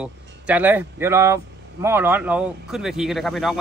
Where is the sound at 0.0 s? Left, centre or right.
Centre.